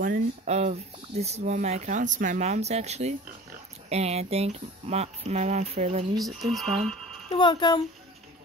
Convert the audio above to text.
This is one of my accounts, my mom's actually. And thank my mom for letting me use it. Thanks, Mom. You're welcome.